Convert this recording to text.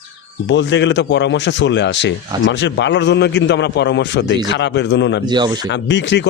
বলতে গেলে তো পরামর্শ চলে আসে। মানুষের ভালোর জন্য কিন্তু আমরা পরামর্শ দিই, খারাপের জন্য না। জি অবশ্যই। বিক্রি।